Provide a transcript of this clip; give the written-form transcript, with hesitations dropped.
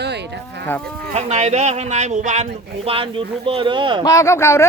ยนะคะ ครับ ข้างในเด้อข้างในหมู่บ้านยูทูบเบอร์เด้อ มาเอากับเขาเด้อ